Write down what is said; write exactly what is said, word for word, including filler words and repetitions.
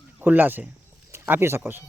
ખુલ્લા છે, આપી શકો છો.